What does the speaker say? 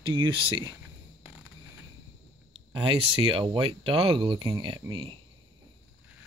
Do you see? I see a white dog looking at me.